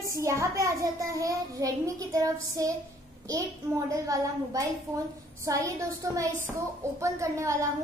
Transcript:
यहाँ पे आ जाता है Redmi की तरफ से 8 मॉडल वाला मोबाइल फ़ोन। सो आइए दोस्तों, मैं इसको ओपन करने वाला हूँ।